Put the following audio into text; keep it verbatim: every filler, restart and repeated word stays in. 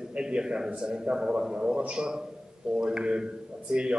Egyértelmű szerintem, ha valaki elolvassa, hogy a célja.